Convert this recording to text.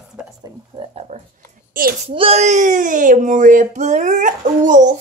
It's the best thing ever. It's the Limb Ripper Wolf.